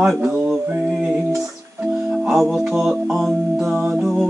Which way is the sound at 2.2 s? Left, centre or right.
Centre.